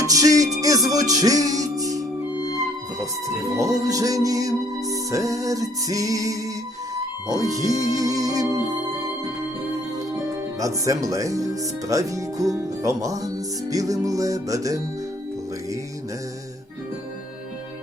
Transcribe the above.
Звучить і звучить в розтривоженім серці моїм. Над землею справіку роман з білим лебедем лине.